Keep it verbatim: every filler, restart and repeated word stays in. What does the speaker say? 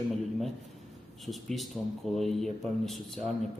Людьми, суспільством, коли є певні соціальні.